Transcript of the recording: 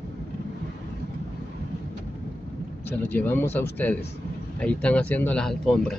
Se los llevamos a ustedes. Ahí están haciendo las alfombras.